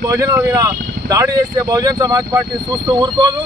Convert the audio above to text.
బహుజనుల మీద దాడి చేస్తే బహుజన్ సమాజ్ పార్టీ చూస్తూ ఊరుకోదు.